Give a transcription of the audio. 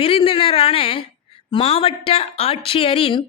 விருந்தினரான மாவட்ட ஆட்சியரின்.